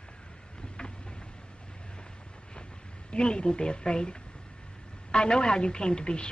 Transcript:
You needn't be afraid. I know how you came to be.